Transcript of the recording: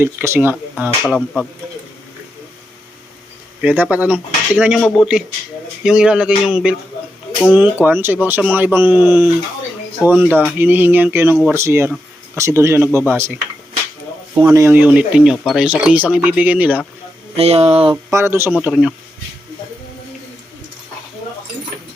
Belt kasi nga palampag. Kaya dapat ano, tignan nyo mabuti yung ilalagay nyong belt. Kung kwan sa mga ibang Honda, hinihingian kayo ng ORCR kasi doon sila nagbabase kung ano yung unit niyo para yung sa pisang ibibigay nila ay para doon sa motor nyo.